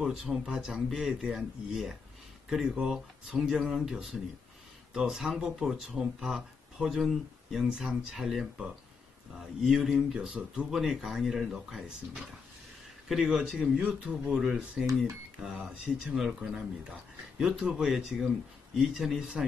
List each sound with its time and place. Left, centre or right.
0.0 s speech: centre
9.6 s speech: centre